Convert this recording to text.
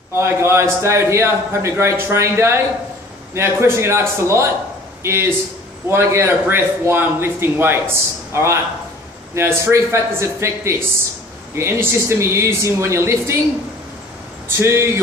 Hi guys, David here, having a great training day. Now, a question I get asked a lot is, why I get out of breath while I'm lifting weights? All right, now there's three factors that affect this. Your energy system you're using when you're lifting, two,